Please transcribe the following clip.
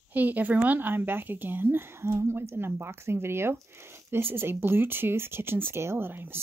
Hey everyone, I'm back again with an unboxing video. This is a Bluetooth kitchen scale that I'm